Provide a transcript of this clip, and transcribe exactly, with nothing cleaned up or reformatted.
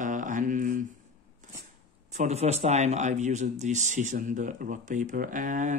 Uh, I'm for the first time I've used this season the rock paper, and.